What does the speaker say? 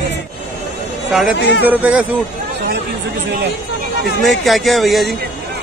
350 रुपये का सूट। 350 की सेल है। इसमें क्या क्या है भैया जी?